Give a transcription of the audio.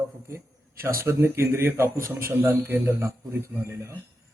फुके, शास्त्रज्ञ, केंद्रीय कापूस अनुसंधान केंद्र, नागपूर इथून आलेला आहोत.